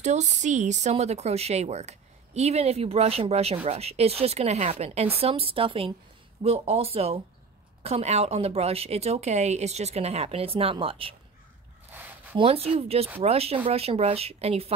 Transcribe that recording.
Still see some of the crochet work, even if you brush and brush and brush. It's just going to happen. And some stuffing will also come out on the brush. It's okay. It's just going to happen. It's not much. Once you've just brushed and brushed and brushed and you